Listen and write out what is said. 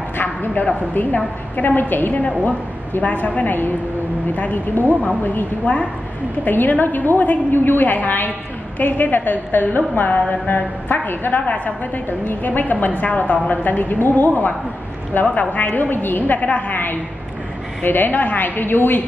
Thầm nhưng đâu đọc thành tiếng đâu. Cái đó mới chỉ nó nói ủa chị ba sao cái này người ta ghi chữ búa mà không ghi chữ quá. Cái tự nhiên nó nói chữ búa thấy cũng vui vui hài hài. Cái là từ lúc mà phát hiện cái đó ra xong cái tới tự nhiên cái mấy comment sau là toàn là người ta ghi chữ búa búa không à. Là bắt đầu hai đứa mới diễn ra cái đó hài, thì để nói hài cho vui.